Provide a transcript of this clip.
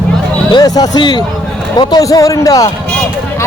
এ চাচি, কত হয়েছে হরিণটা?